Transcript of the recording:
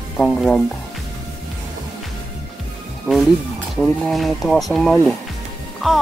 Pangrag. Solid. Solid na ano ito kaso mahal eh.